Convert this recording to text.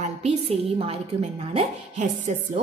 Enthalpy same ആയിരിക്കുമെന്നാണ് ഹെസ്സസ് law.